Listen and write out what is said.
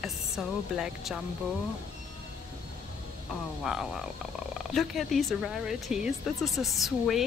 A SoBlack Jumbo. Oh wow, wow, wow, wow, wow. Look at these rarities. This is a Sue.